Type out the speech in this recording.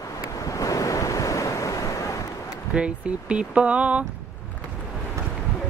Crazy people.